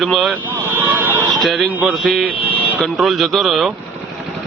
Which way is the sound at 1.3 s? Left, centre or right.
Centre.